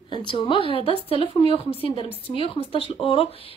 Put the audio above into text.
هانتوما هذا 6150 درهم، 615 اورو.